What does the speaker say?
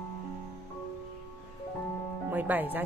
17 ra.